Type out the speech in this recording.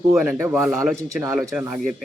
అని అంటే వాళ్ళు ఆలోచించిన ఆలోచన నాకు చెప్పారు.